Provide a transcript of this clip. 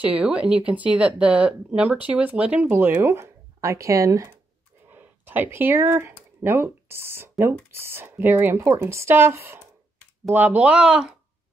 2, and you can see that the number 2 is lit in blue. I can type here, notes, notes, very important stuff, blah, blah.